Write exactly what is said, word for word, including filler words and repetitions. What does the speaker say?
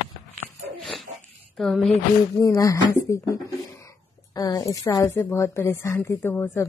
तो मेरी दी इतनी नाराज़ थी कि इस साल से बहुत परेशान थी, तो वो सब।